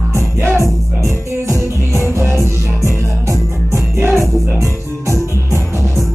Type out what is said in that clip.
Yes. Is it being well shot? Yes.